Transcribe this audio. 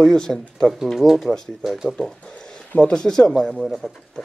いう選択を取らせていただいたと。私としてはやむを得なかった。